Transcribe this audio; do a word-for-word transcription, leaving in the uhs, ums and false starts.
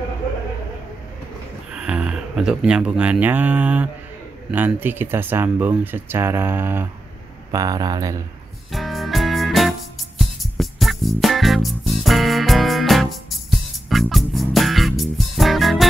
Nah, untuk penyambungannya nanti kita sambung secara paralel.